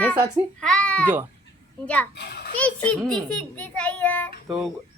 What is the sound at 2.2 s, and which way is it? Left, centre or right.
Speech, left.